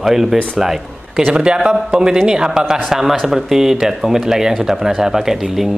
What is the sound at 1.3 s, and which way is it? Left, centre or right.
Speech, centre.